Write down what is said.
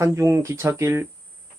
산중 기찻길.